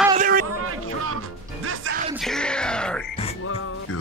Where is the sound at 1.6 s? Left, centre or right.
Right.